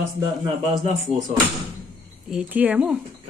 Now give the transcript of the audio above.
Na base da força, ó. Eita, é, amor.